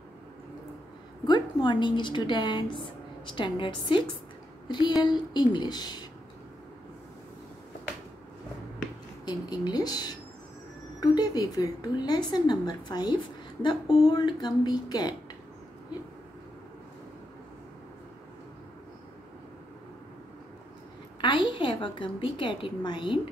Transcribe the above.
Good morning students. Standard 6th, Real English. In English, today we will do lesson number 5, The Old Gumbie Cat. I have a Gumbie cat in mind.